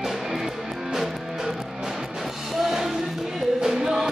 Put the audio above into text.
But I'm